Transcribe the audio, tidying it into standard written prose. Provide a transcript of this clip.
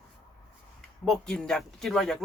บ่กิน อยากคิดว่าอยาก